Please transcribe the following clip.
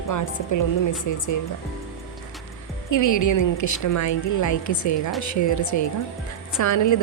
വാട്സപ്പിൽ ഒന്ന് മെസ്സേജ് ചെയ്യുക. ഈ വീഡിയോ നിങ്ങൾക്ക് ഇഷ്ടമായെങ്കിൽ ലൈക്ക് ചെയ്യുക, ഷെയർ ചെയ്യുക. ചാനൽ.